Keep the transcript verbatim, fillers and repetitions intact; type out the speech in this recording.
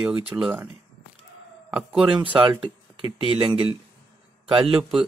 ഉപയോഗിച്ചുള്ളതാണ്. Aquarium salt കിട്ടിയില്ലെങ്കിൽ കല്ലുപ്പ്.